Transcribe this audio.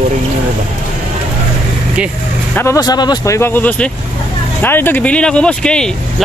Boring nimo ba? Okay. Apa boss? Apa boss? Pagigwa ko boss eh. Na ito gibili na ko boss kay.